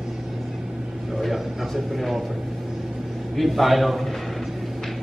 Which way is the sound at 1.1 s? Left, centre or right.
Centre.